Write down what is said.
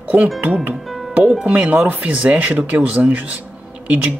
Contudo, pouco menor o fizeste do que os anjos, e de